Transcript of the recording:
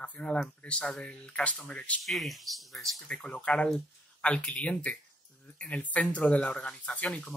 A la empresa del Customer Experience, de colocar al cliente en el centro de la organización y cómo.